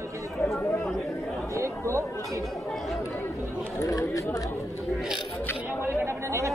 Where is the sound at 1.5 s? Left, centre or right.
Right.